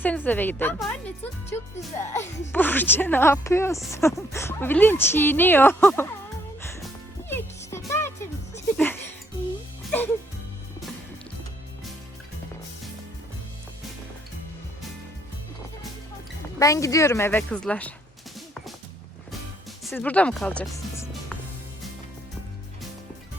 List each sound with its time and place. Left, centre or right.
0.0 s speech: centre
6.6 s music: centre
16.6 s a woman's voice: centre
18.3 s music: centre
19.8 s speech: centre